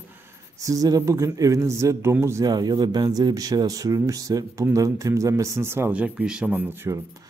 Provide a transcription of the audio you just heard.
Sizlere bugün evinizde domuz yağı ya da benzeri bir şeyler sürülmüşse bunların temizlenmesini sağlayacak bir işlem anlatıyorum.